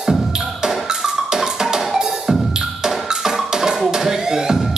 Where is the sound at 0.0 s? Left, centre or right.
Centre.